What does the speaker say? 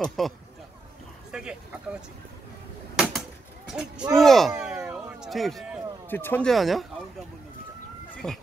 자, 세게 아까 같이. 우와! 쟤 천재 아니야? 가운데 한번 넣어보자. 세게.